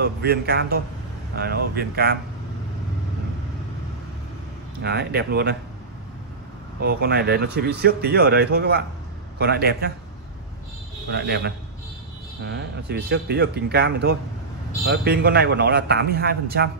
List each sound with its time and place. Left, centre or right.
0.0 s a man's voice: right
4.8 s a man's voice: right
6.8 s a man's voice: right
11.1 s a man's voice: right